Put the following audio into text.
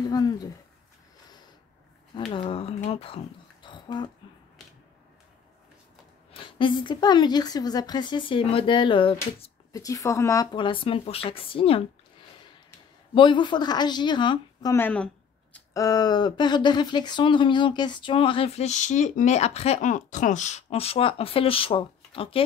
22. Alors, on va en prendre 3. N'hésitez pas à me dire si vous appréciez ces modèles petit format pour la semaine pour chaque signe. Bon, il vous faudra agir, hein, quand même. Période de réflexion, de remise en question, réfléchit, mais après on tranche, on fait le choix, ok?